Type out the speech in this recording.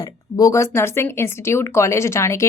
Bogus nursing institute college જાણે કે.